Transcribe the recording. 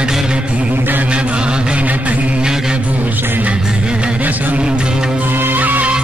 పింగళ వాహన పన్నగభూషణ హర హర శంభో.